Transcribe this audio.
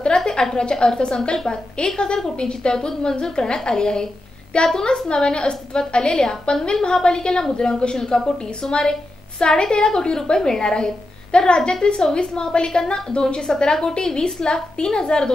ते 18च्या अर्थसंकल्पात 1000 कोटींची तरतूद मंजूर करण्यात आली आहे. त्यातूनच नव्याने अस्तित्वात आलेल्या पनवेल महापालिकेला मुद्रांक शुल्कापोटी सुमारे 13.5 कोटी रुपये मिळणार आहेत. तर राज्यातील 26 महापालिकांना 217 कोटी 20 लाख 3,000.